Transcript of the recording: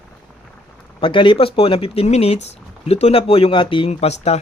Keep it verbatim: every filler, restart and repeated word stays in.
Pagkalipas po ng fifteen minutes, luto na po yung ating pasta.